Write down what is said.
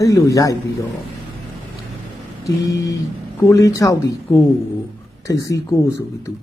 အဲ့လိုရိုက်ပြီးတော့ဒီ946ဒီ9ကိုထိပ်စီး9ဆိုပြီးသူ။